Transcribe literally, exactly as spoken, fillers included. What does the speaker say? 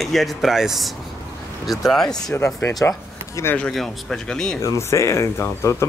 E a de trás. De trás e a da frente, ó. Aqui, né, Joguinho? Os pés de galinha? Eu não sei, então. Tô, tô